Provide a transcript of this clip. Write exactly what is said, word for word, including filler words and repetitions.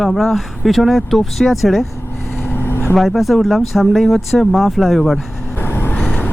আমরা পিছনে তপসিয়া ছেড়ে বাইপাসে উঠলাম, সামনেই হচ্ছে মা ফ্লাইওভার।